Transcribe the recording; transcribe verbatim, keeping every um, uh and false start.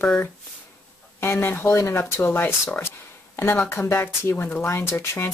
And then holding it up to a light source. And then I'll come back to you when the lines are transferred.